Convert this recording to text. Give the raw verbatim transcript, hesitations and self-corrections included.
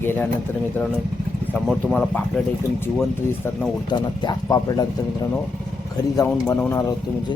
गेल्यानंतर मित्रांनो, समोर तुम्हाला पापलेट एकदम जिवंत दिसतात ना उडताना, त्याच पापलेटांचं मित्रांनो घरी जाऊन बनवणार आहोत. म्हणजे.